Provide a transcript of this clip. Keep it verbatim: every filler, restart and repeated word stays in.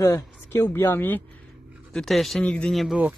Z kiełbiami. Tutaj jeszcze nigdy nie było.